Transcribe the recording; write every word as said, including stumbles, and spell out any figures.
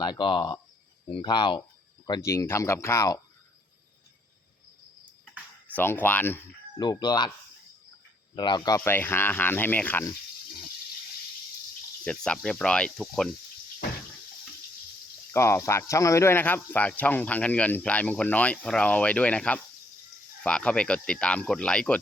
หลายก็หุงข้าวก่อนจริงทำกับข้าว สองควานลูกลัก เราก็ไปหาอาหารให้แม่ขัน เสร็จสับเรียบร้อยทุกคน ก็ฝากช่องเอาไว้ด้วยนะครับ ฝากช่องพังคันเงินพลายมงคลน้อยเราเอาไว้ด้วยนะครับ ฝากเข้าไปกดติดตามกดไลค์กด